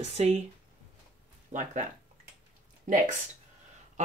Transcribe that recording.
C, like that. Next,